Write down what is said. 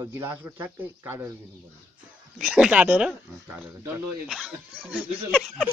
गिलासको ठ्याक्कै काटेर दिनु पर्यो। काटेर? काटेर। डल्लो एक।